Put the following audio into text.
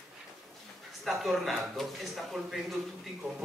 Sta tornando e sta colpendo tutti i componenti.